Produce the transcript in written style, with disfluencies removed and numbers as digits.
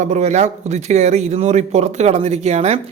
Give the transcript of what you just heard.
Rubber വില കുതിച്ചു കയറി 200-ൽ പുറത്ത് കടന്നിരിക്കുകയാണ്.